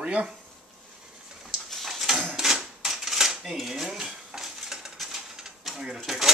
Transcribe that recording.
You. And I'm going to take